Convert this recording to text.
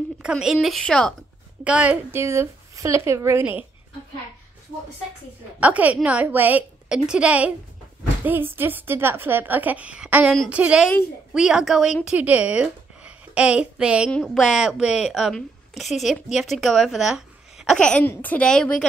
Come in this shot. Go do the flip of Rooney. Okay. What, the sexy flip? Okay, no, wait. And today, he's just did that flip. Okay. And then today we are going to do a thing where we, excuse you, you have to go over there. Okay, and today we're going